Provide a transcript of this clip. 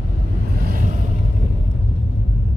(no speech)